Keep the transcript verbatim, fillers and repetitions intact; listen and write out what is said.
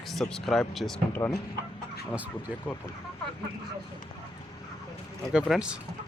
Subscribe చేసుకుంటారని మనస్ఫూర్తిగా కోరుకుంటున్నాను. Okay friends.